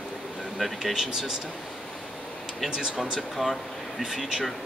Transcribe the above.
navigation system. In this concept car, we feature